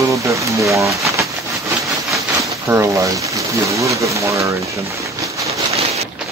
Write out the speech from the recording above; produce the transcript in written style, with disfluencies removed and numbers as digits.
Little bit more perlite, just to give a little bit more aeration.